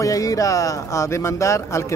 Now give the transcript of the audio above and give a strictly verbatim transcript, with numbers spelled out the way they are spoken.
Voy a ir a, a demandar al que